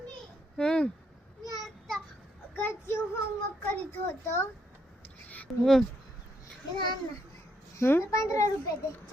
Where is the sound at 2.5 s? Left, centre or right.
Left.